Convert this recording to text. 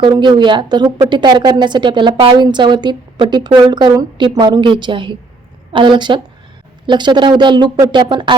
करून घेऊया. तर हुकपट्टी तयार करण्यासाठी आपल्याला 0.25 इंचावरती पट्टी फोल्ड करून टीप मारून घ्यायची आहे. आलं लक्षात? लक्षात राहू द्या, लूप पट्टी आपण.